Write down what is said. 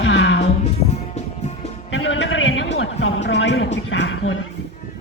ขาว จำนวนนักเรียนทั้งหมด 263 คน